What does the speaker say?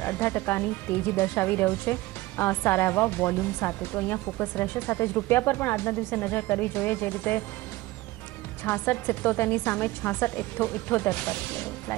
0.5 ટકાની તેજી દર્શાવી રહ્યું છે સારા એવા વોલ્યુમ સાથે. તો અહીંયા ફોકસ રહેશે. સાથે જ રૂપિયા પર પણ આજના દિવસે નજર કરવી જોઈએ, જે રીતે 66.77ની સામે 66.78 પર.